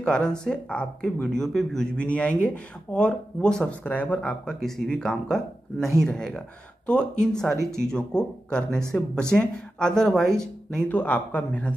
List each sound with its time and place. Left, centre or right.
0.0 s speech: centre
10.9 s speech: left